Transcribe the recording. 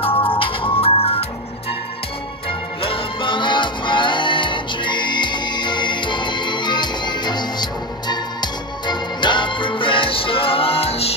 Love of my dreams, not repressed or.